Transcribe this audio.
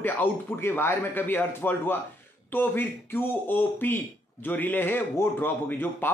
या आउटपुट के वायर में कभी अर्थ फॉल्ट हुआ तो फिर QOP जो रिले है वो ड्रॉप होगी। जो